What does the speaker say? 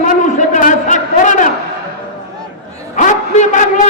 মানুষ এটা আশা করে না। আপনি বাংলা।